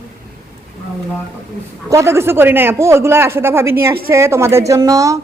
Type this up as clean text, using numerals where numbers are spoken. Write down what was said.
কত কিছু করি নাই আপু, ওইগুলো রাশেদা ভাবি নিয়ে আসছে তোমাদের জন্য।